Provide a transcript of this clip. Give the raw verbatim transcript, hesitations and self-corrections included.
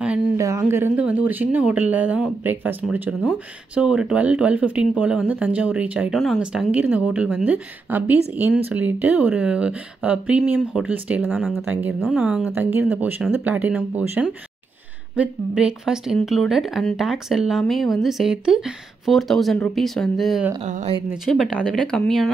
And அங்கேருந்து வந்து ஒரு சின்ன ஹோட்டலில் தான் பிரேக்ஃபாஸ்ட் முடிச்சிருந்தோம். ஸோ ஒரு twelve twelve fifteen போல் வந்து தஞ்சாவூர் ரீச் ஆகிட்டோம். நாங்கள் தங்கியிருந்த ஹோட்டல் வந்து அபீஸ் இன் சொல்லிட்டு ஒரு ப்ரீமியம் ஹோட்டல் ஸ்டேயில் தான் நாங்கள் தங்கியிருந்தோம். நாங்கள் தங்கியிருந்த போர்ஷன் வந்து platinum portion with breakfast included and tax எல்லாமே வந்து சேர்த்து four thousand rupees வந்து ஆயிருந்துச்சு. பட் அதை விட கம்மியான.